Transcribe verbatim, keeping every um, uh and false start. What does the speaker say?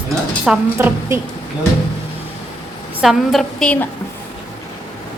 സംതൃപ്തി, സംതൃപ്തി.